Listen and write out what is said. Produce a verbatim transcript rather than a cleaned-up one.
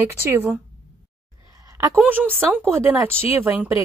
Conectivo. A conjunção coordenativa empregada.